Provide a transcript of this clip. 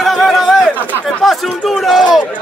A ver, a ver, que pase un duro.